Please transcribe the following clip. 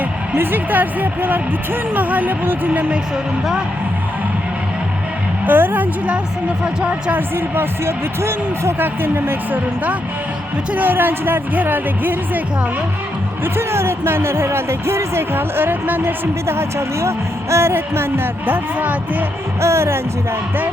Müzik dersi yapıyorlar. Bütün mahalle bunu dinlemek zorunda. Öğrenciler sınıfa car car zil basıyor. Bütün sokak dinlemek zorunda. Bütün öğrenciler herhalde geri zekalı. Bütün öğretmenler herhalde geri zekalı. Öğretmenler için bir daha çalıyor. Öğretmenler ders saati, öğrenciler ders.